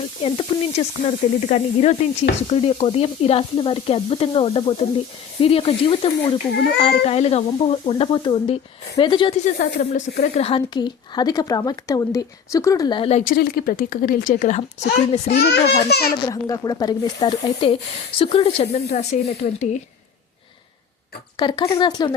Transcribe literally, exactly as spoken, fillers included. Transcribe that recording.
ఎంత పుణ్యం చేసుకున్నారో తెలియదు కానీ ఈ రోజు నుంచి శుక్రుడి యొక్క ఉదయం ఈ రాశుల వారికి అద్భుతంగా ఉండబోతుంది. వీరి యొక్క జీవితం మూడు పువ్వులు ఆరు కాయలుగా వంబ ఉండబోతూ ఉంది. వేద జ్యోతిష శాస్త్రంలో శుక్రగ్రహానికి అధిక ప్రాముఖ్యత ఉంది. శుక్రుడు లగ్జరీలకి ప్రతీకగా నిలిచే గ్రహం. శుక్రుడిని శ్రీలింగ హంసాల గ్రహంగా కూడా పరిగణిస్తారు. అయితే శుక్రుడు చంద్రుని రాశి అయినటువంటి కర్కాటక రాశిలో ఉన్న.